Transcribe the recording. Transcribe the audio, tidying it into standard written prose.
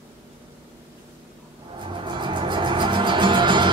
(no speech)